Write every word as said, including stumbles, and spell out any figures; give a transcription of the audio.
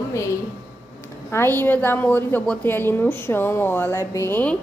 Amei. Aí, meus amores, eu botei ali no chão, ó. Ela é bem...